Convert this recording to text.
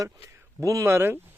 Bunların